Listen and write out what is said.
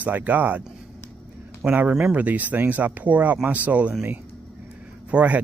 Thy God. When I remember these things, I pour out my soul in me. For I had